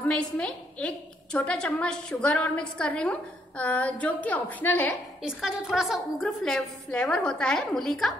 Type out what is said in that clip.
मैं इसमें एक छोटा चम्मच शुगर और मिक्स कर रही हूँ, जो कि ऑप्शनल है। इसका जो थोड़ा सा उग्र फ्लेवर होता है मूली का,